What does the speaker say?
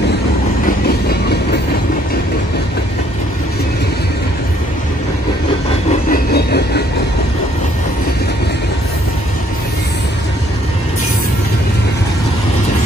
(no speech)